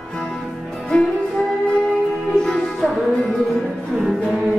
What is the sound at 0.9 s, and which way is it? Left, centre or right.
Music, centre.